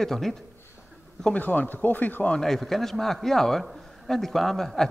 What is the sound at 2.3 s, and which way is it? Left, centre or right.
A man's voice, centre.